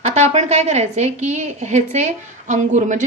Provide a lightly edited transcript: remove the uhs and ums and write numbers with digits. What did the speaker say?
आता आपण काय करायचंय की ह्याचे अंगूर म्हणजे